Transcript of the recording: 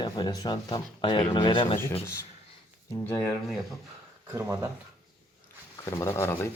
Yapacağız. Şu an tam ayarını Ayırmaya veremedik. çalışıyoruz. İnce ayarını yapıp kırmadan Kırmadan aralayıp.